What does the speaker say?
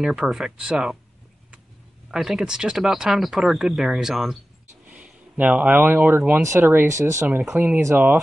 Near perfect. So I think it's just about time to put our good bearings on. Now, I only ordered one set of races, so I'm going to clean these off.